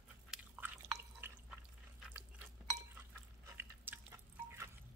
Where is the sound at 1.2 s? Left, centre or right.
Centre.